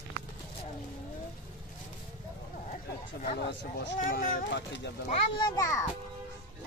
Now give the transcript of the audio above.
হচ্ছে ভালো আছে বয়স্ক মানে পাখি যা।